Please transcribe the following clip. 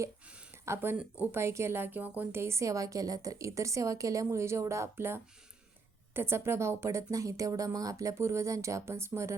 आपण उपाय केला किंवा कोणत्याही सेवा केल्या तर इतर सेवा केल्यामुळे जेवढा आपला त्याचा प्रभाव पडत नाही तेवढा मग आपल्या पूर्वजांचे आपण स्मरण.